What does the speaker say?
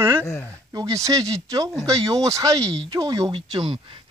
예. 여기 셋 있죠? 그러니까 요 사이죠. 여기쯤.